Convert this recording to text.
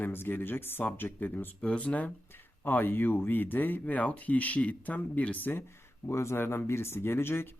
Gelecek. Subject dediğimiz özne. I, you, we, they veyahut he, she, it'ten birisi. Bu öznelerden birisi gelecek.